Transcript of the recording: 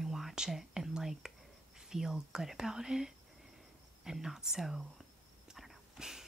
Watch it and like feel good about it and not so, I don't know.